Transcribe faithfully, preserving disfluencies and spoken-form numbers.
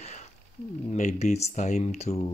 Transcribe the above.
Maybe it's time to.